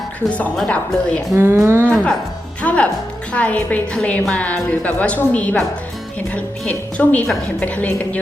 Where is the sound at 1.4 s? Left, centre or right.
Right.